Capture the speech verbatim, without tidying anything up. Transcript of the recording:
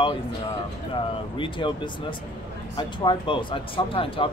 In the uh, retail business. I try both. I sometimes tell.